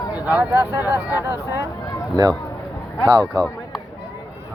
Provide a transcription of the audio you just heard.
নেও, খাও খাও।